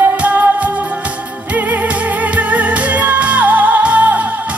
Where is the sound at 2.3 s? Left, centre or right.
Centre.